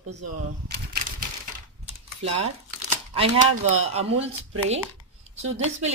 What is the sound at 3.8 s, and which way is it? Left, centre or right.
Speech, centre.